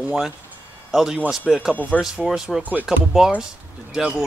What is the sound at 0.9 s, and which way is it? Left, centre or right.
Speech, centre.